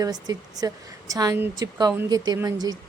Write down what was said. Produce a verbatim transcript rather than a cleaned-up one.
व्यवस्थित छान चिपकावून घेते, म्हणजे.